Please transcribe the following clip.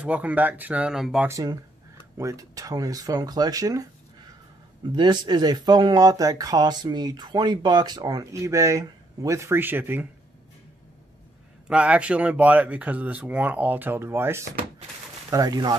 Welcome back to another unboxing with Tony's Phone Collection. This is a phone lot that cost me 20 bucks on eBay with free shipping. And I actually only bought it because of this one Autel device that I do not